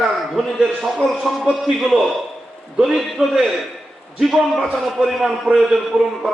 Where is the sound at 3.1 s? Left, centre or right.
Centre.